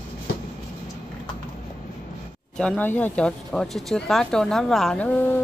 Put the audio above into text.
Cho nó cho chưa cá trâu nó vào nữa.